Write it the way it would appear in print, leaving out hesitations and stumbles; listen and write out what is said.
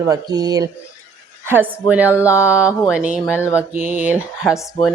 വക്കീൽ. ഹസ്ബുനല്ലാഹു വനിഅമൽ വക്കീൽ.